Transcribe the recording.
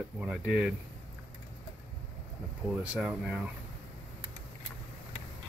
What I did, I'm gonna pull this out now.